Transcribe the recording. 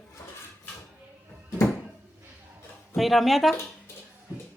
કઈ રમ્યા હતા?